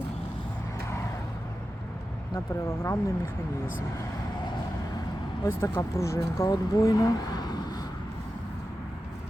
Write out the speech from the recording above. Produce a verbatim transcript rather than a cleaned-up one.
На паралелограмний механізм. Ось така пружинка отбойна.